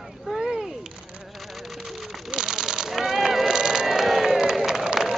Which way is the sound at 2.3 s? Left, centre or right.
Centre.